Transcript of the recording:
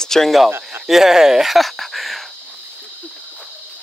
Chewing gum. Yeah.